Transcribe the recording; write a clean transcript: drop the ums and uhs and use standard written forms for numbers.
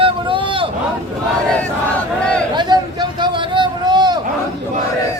बढ़ो, हम तुम्हारे साथ हैं। राजन विचारे साहब, आगे बढ़ो, हम तुम्हारे।